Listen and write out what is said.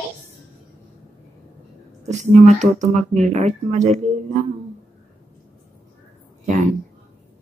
Gusto niyo matuto mag-nail art? Madali lang. Yan.